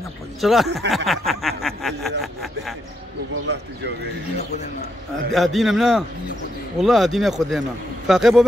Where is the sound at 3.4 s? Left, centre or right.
Right.